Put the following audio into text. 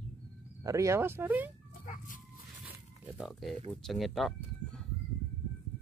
Lari, awas lari. Ketok ke ucenge tok.